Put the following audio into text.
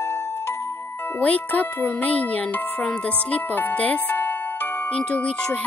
Wake up, Romanian, from the sleep of death into which you